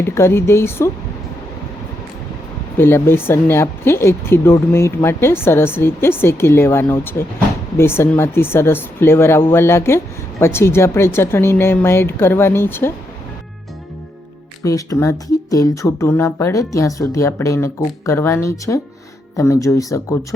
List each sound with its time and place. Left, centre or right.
0.0 s speech: left
2.7 s speech: left
14.6 s speech: left
15.9 s speech: left